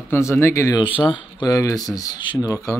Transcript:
Aklınıza ne geliyorsa koyabilirsiniz. Şimdi bakalım.